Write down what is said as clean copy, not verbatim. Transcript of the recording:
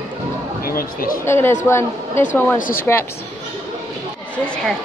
Who wants this? Look at this one. This one wants the scraps. This is her.